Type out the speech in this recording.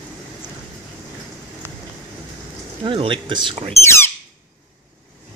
Don't lick the screen.